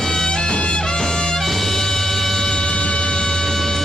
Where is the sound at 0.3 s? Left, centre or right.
Left.